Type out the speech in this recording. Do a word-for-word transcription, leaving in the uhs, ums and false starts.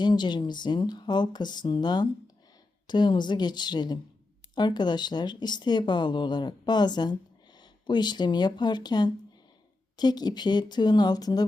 Zincirimizin halkasından tığımızı geçirelim. Arkadaşlar, isteğe bağlı olarak bazen bu işlemi yaparken tek ipi tığın altında.